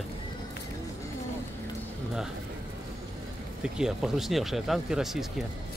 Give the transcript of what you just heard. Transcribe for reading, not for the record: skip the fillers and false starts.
Да. Такие погрустневшие танки российские.